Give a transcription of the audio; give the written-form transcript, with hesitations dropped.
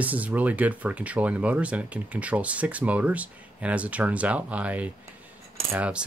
This is really good for controlling the motors, and it can control 6 motors. And as it turns out, I have